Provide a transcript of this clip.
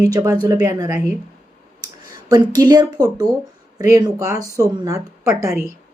बाजूला बॅनर आहे, पण क्लिअर फोटो रेणुका सोमनाथ पटारे.